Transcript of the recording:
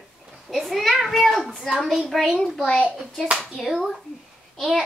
This is not real zombie brains, but it's just goo. And